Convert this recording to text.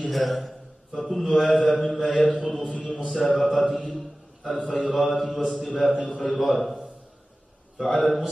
فكل هذا مما يدخل في مسابقة الخيرات واستباق الخيرات. فعلى.